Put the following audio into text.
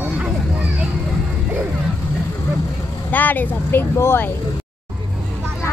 That is a big boy.